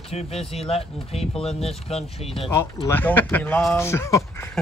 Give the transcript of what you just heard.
Too busy letting people in this country that don't belong.